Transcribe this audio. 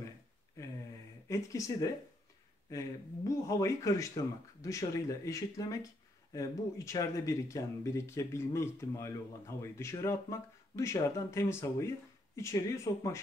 Etkisi de bu havayı karıştırmak, dışarıyla eşitlemek, bu içeride biriken, birikebilme ihtimali olan havayı dışarı atmak, dışarıdan temiz havayı içeriye sokmak.